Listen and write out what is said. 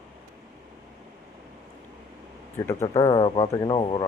கிட்டத்தட்ட பார்த்திங்கன்னா ஒரு